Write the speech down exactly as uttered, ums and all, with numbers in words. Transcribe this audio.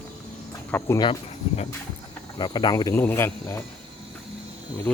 ขอบคุณครับนะ เราก็ดังไปถึงนู่นเหมือนกันนะ ไม่รู้